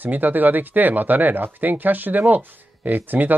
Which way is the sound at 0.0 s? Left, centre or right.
Right.